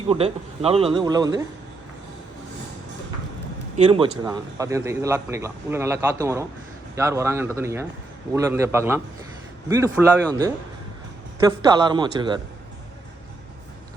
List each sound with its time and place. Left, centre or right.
0.1 s a man's voice: centre
3.8 s a man's voice: centre
11.3 s a man's voice: centre